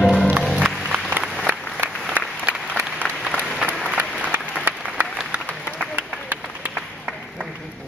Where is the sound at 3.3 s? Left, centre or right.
Left.